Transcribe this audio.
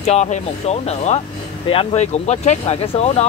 Cho thêm một số nữa. Thì anh Phi cũng có check lại cái số đó.